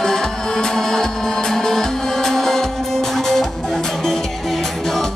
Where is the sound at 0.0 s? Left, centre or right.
Centre.